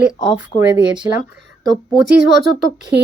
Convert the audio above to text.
Of করে দিয়েছিলাম। তো 25 বছর তো খেয়ে।